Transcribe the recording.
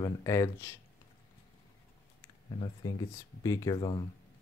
Edge, and I think it's bigger than